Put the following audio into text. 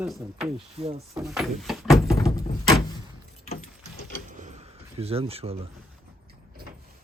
Kış, yaz sana. Güzelmiş valla.